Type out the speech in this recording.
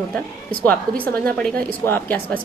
होता। इसको आपको भी समझना पड़ेगा, इसको आपके आसपास।